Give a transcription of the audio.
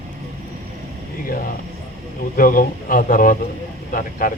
ఇక ఉద్యోగం, ఆ తర్వాత దాని కార్యక్రమం.